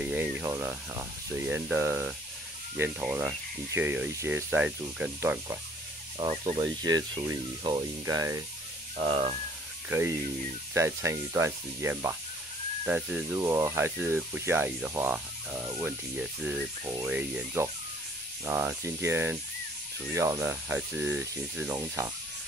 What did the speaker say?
源以后呢，水源的源头呢，的确有一些塞住跟断管，做了一些处理以后，应该可以再撑一段时间吧。但是如果还是不下雨的话，问题也是颇为严重。那今天主要呢还是巡视农场。